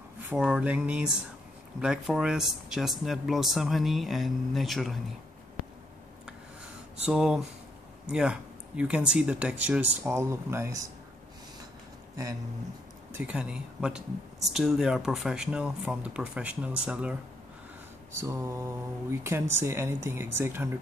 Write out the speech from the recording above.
For Langnese, Black Forest, Chestnut Blossom honey and natural honey. So yeah, you can see the textures all look nice and thick honey, but still they are professional, from the professional seller, so we can't say anything exact 100.